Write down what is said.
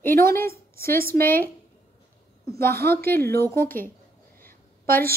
इन्होंने स्विस में वहाँ के लोगों के।